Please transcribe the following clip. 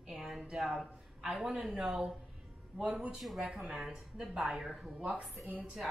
And I want to know, what would you recommend the buyer who walks into